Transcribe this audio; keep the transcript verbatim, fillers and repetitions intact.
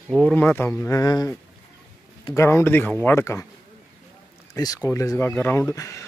और मैं थमने ग्राउंड दिखाऊंगा का, इस कॉलेज का ग्राउंड।